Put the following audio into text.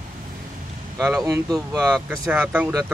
Kalau untuk kesehatan udah.